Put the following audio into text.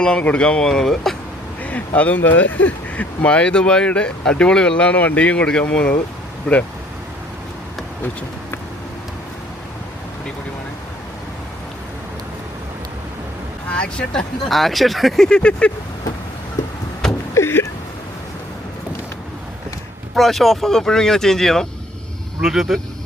വെള്ളമാണ് കൊടുക്കാൻ പോകുന്നത്. അതും മായ ദുബായിയുടെ അടിപൊളി വെള്ളമാണ് വണ്ടിക്കും കൊടുക്കാൻ പോകുന്നത്. ഇവിടെ ആക്ഷൻ. പ്രാവശ്യം ഓഫ് ആകുമ്പോഴും ഇങ്ങനെ ചേഞ്ച് ചെയ്യണം ബ്ലൂടൂത്ത്.